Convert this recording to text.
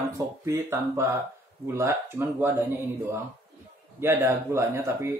Kopi tanpa gula, cuman gua adanya ini doang. Dia ada gulanya tapi